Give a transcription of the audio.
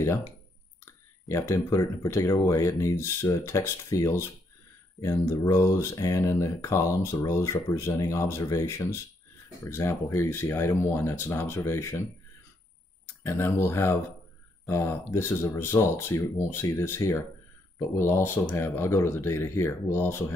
You have to input it in a particular way. It needs text fields in the rows and in the columns, the rows representing observations. For example, here you see item 1, that's an observation. And then we'll have, this is the result, so you won't see this here, but we'll also have, I'll go to the data here, we'll also